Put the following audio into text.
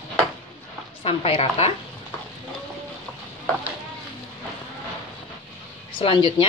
Sampai rata. Selanjutnya